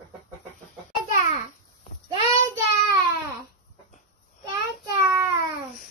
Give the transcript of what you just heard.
Dada. Dada. Dada.